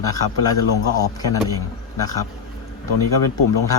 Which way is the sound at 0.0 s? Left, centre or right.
Centre.